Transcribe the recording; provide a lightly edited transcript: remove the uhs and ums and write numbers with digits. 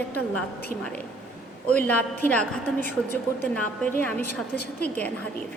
একটা লাথি মারে। ওই লাথির আঘাত আমি সহ্য করতে না পেরে আমি সাথে সাথে জ্ঞান হারিয়ে।